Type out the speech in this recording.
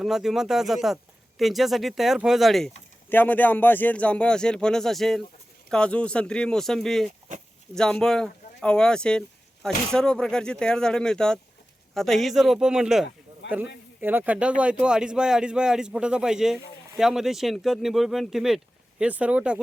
विमानतळात जातात त्यांच्यासाठी तयार फळझाडे, त्यामध्ये आंबा असेल, जांभळ असेल, फणस असेल, काजू, संत्री, मोसंबी, जांभळ, आवळा असेल, अशी सर्व प्रकारची तयार झाडं मिळतात. आता ही जर रोपं म्हटलं तर याला खड्डा जो आहे तो 2.5 बाय 2.5 बाय 2.5 फुटाचा पाहिजे. त्यामध्ये शेणखत, निंबोळी, थिमेट हे सर्व टाकून.